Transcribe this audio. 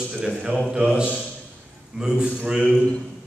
That have helped us move through.